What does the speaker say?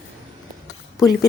పులిపి.